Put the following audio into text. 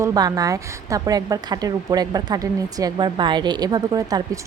বানায়, তারপর একবার খাটের উপর, একবার খাটের নিচে, একবার বাইরে, এভাবে করে তার পিছনে।